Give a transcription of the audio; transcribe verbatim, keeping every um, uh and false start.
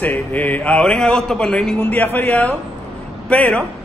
Eh, ahora en agosto pues no hay ningún día feriado, pero